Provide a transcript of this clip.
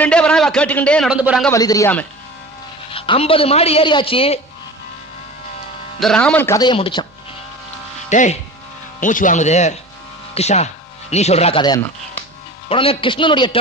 வராங்க, கேட்டுக்கிட்டே நடந்து போறாங்க, வழி தெரியாம. 50 மாடி ஏறியாச்சு. இந்த ராமன் கதையை முடிச்சான். டேய் மூச்சு வாங்குது கிருஷ்ணா, நீ சொல்றா கதை என்ன? உடனே கிருஷ்ணனுடைய